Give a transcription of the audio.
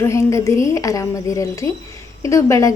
ಹೆಂಗದಿರಿ? ಆರಾಮದಿರಲ್ರಿ? ಇದು ಬೆಳಗ್ಗೆ.